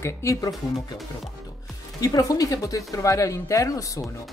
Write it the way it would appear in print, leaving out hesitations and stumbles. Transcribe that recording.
Il profumo che ho trovato. I profumi che potete trovare all'interno sono